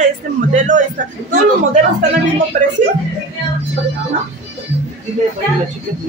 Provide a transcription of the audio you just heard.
Este modelo está, todos los modelos están al mismo precio, ¿no?